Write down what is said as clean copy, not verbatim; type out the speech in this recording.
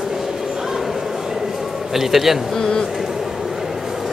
À l'italienne.